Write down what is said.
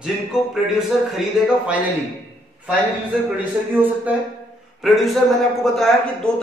जिनको प्रोड्यूसर खरीदेगा finally. Final user producer भी हो सकता है। प्रोड्यूसर मैंने आपको बताया कि दो